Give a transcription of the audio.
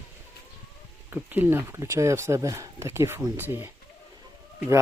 Коптільня включає в себе такі функції.